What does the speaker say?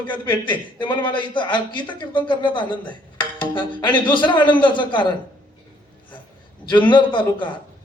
तालुक्यात भेटते, ते मला मला इथं कीर्तन करण्यात आनंद आहे. आणि दुसरं आनंदाचं कारण, जुन्नर तालुका.